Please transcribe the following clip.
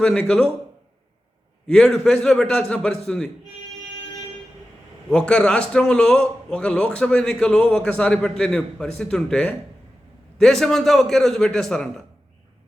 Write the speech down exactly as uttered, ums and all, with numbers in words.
ఎన్నికలు ఏడు ఫేజ్లో పెట్టాల్సిన పరిస్థితి ఉంది. ఒక రాష్ట్రంలో ఒక లోక్సభ ఎన్నికలు ఒకసారి పెట్టలేని పరిస్థితి ఉంటే దేశమంతా ఒకే రోజు పెట్టేస్తారంట.